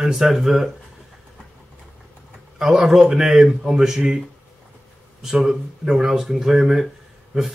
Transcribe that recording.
And said that I wrote the name on the sheet so that no one else can claim it. The